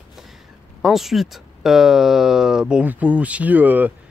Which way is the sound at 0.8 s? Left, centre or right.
Centre.